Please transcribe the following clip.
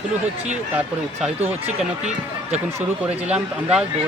হচ্ছি, তারপরে উৎসাহিত হচ্ছি, কেন কি যখন শুরু করেছিলাম আমরা।